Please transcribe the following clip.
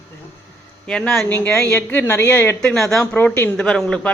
ஏன்னா நீங்கள் எக்கு நிறைய எடுத்துக்கினா தான் ப்ரோட்டீன். இது பாரு உங்களுக்கு.